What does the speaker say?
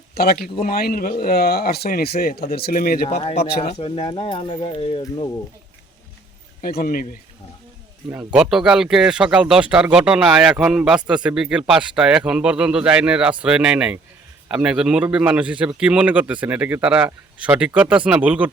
তারা কি কোনো আইনের আশ্রয় নিছে? তাদের ছেলে মেয়ে যে পাচ্ছে না? নেয় নাই, নেবো। এখন নিবে। না, গতকালকে সকাল 10টার ঘটনা, এখন বাজতেছে বিকেল 5টা, এখন পর্যন্ত যে আইনের আশ্রয় নেয় নাই। আপনি একজন মুরব্বী মানুষ হিসেবে কি মনে করতেছেন, এটা কি তারা সঠিক করতেছে না ভুল করতেছে?